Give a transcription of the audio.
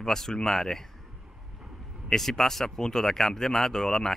Va sul mare e si passa appunto da Camp de Mar, dove ho la macchina.